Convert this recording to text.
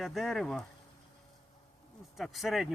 Дерева, ну, так, в середньому.